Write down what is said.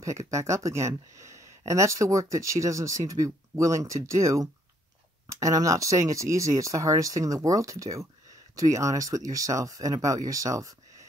Pick it back up again. And that's the work that she doesn't seem to be willing to do. And I'm not saying it's easy. It's the hardest thing in the world to do, to be honest with yourself and about yourself.